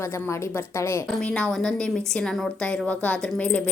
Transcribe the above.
ಮಾಡಿ ಬರ್ತಾಳೆ. ಮೀನಾ ಒಂದೊಂದೇ ಮಿಕ್ಸಿನ ನೋಡ್ತಾ ಇರುವಾಗ ಅದ್ರ ಮೇಲೆ.